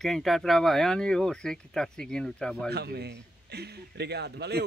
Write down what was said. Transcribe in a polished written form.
Quem está trabalhando e você que está seguindo o trabalho deles. Amém. Obrigado, valeu.